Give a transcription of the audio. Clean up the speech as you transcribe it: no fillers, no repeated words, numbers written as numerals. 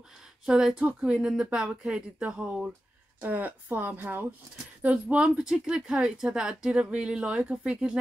So they took her in and they barricaded the whole farmhouse. There was one particular character that I didn't really like. I think his